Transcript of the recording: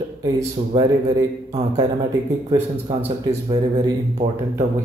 is very, very kinematic equations concept is very, very important over